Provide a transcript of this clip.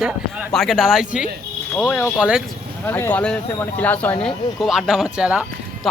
পার্কে দাঁড়াইছি। ও কলেজ, আর কলেজ এসে মানে ক্লাস হয়নি, খুব আড্ডা মারছে এরা। তো।